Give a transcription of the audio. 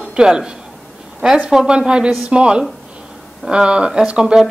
12. As 4.5 is small as compared